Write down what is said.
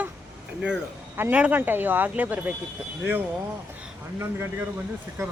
12. 12 ಗಂಟೆ. ಅಯ್ಯೋ, ಆಗಲೇ ಬರಬೇಕಿತ್ತು. ನೀವು 11 ಗಂಟೆಗೆ ಬಂದರೆ ಸಿಕ್ಕರು.